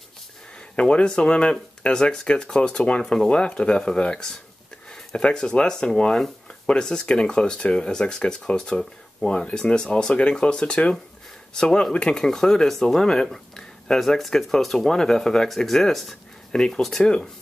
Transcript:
And what is the limit as x gets close to 1 from the left of f of x? If x is less than 1, what is this getting close to as x gets close to 1? Isn't this also getting close to 2? So what we can conclude is the limit as x gets close to 1 of f of x exists and equals 2.